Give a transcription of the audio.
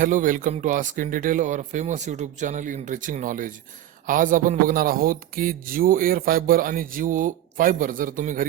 Hello, welcome to Ask in Detail, our famous YouTube channel enriching knowledge. आज आपण बघणार आहोत की जिओ एअर फायबर आणि जिओ फायबर जर तुम्ही घरी